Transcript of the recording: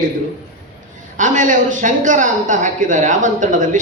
ಹೇಳಿದರು. ಆಮೇಲೆ ಅವರು ಶಂಕರ ಅಂತ ಹಾಕಿದ್ದಾರೆ ಆಮಂತ್ರಣದಲ್ಲಿ.